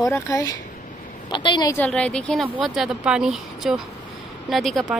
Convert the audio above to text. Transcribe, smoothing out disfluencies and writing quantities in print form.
हो रखा है, पता ही नहीं चल रहा है। देखिए ना, बहुत ज़्यादा पानी, जो नदी का पानी।